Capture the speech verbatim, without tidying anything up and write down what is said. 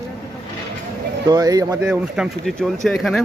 তো এই আমাদের অনুষ্ঠান সূচি চলছে এখানে।